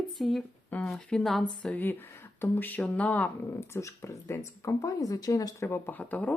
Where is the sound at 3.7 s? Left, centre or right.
Left.